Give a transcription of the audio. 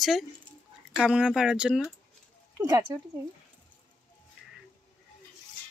কামরাঙা পাড়ার জন্য। গাছে উঠেছে।